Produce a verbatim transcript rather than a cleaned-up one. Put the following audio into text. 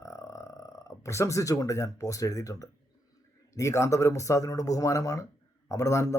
പ്രശംസിച്ചുകൊണ്ട് ഞാൻ പോസ്റ്റ് എഴുതിയിട്ടുണ്ട്. എനിക്ക് കാന്തപുരം ഉസ്താദിനോട് ബഹുമാനമാണ്, അമൃതാനന്ദ.